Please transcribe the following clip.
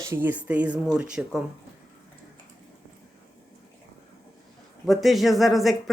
Їсти із Мурчиком. Бо ти ж я зараз як.